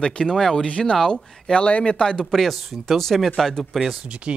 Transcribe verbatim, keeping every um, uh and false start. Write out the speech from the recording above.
Que não é original, ela é metade do preço. Então, se é metade do preço de